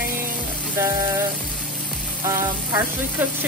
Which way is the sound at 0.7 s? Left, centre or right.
Centre.